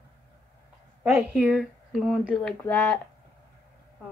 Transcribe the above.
Right here, you want to do like that.